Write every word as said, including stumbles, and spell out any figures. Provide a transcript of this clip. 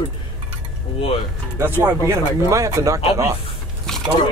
What? That's why we gotta. We might have to knock that I'll be off.